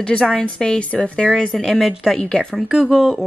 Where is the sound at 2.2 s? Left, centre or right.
Left.